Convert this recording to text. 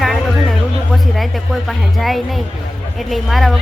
તો છે ને રૂડું પછી રાતે કોઈ પાસે જાય નહીં, એટલે ઈ મારા.